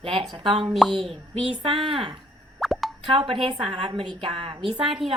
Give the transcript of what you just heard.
และจะต้องมีวีซ่า เข้าประเทศสหรัฐอเมริกา วีซ่าที่เรา